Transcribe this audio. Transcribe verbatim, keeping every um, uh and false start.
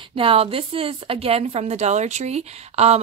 Now this is again from the Dollar Tree. Um,